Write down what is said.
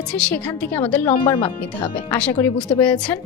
সেখান থেকে আমাদের লম্বার মাপ নিতে হবে। আশা করি বুঝতে পেরেছেন।